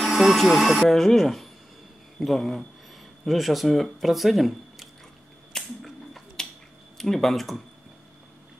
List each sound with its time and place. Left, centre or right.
0.0 s speech: centre
5.5 s a sound: centre
6.4 s finger snapping: centre
7.0 s speech: centre